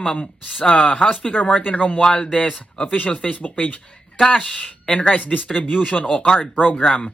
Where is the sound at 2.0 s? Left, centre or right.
Left.